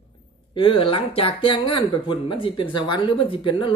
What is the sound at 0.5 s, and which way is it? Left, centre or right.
Speech, left.